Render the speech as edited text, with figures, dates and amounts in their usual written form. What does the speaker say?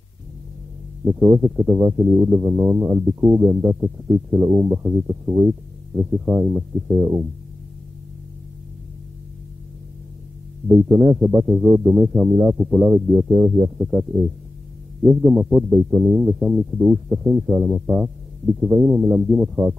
מצורפת כתבה של ייעוד לבנון על ביקור בעמדת תצפית של האו"ם בחזית הסורית ושיחה עם משקיפי האו"ם. בעיתוני השבת הזאת דומה שהמילה הפופולרית ביותר היא הפסקת אש. יש גם מפות בעיתונים ושם נצבעו שטחים שעל המפה בצבעים המלמדים אותך.